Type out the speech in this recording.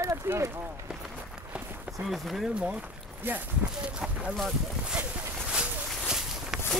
Up here. So is the van locked? Yes. I locked it.